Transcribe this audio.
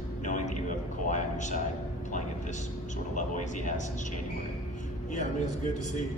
Knowing that you have Kawhi on your side, playing at this sort of level as he has since January. Yeah, I mean, it's good to see.